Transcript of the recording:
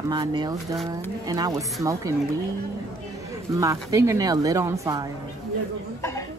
My nails done and I was smoking weed. My fingernail lit on fire.